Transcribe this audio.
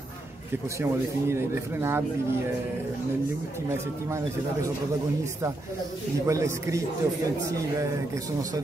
Che possiamo definire irrefrenabili, e nelle ultime settimane si era reso protagonista di quelle scritte offensive che sono state